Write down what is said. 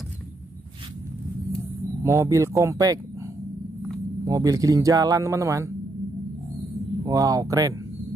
Mobil compact, mobil giling jalan teman-teman. Wow, keren.